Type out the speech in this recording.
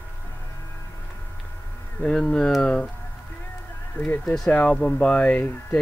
Then we get this album by